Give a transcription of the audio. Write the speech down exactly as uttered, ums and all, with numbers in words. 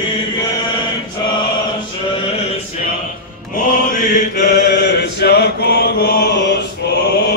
Венчашеся, молитеся ко Господу.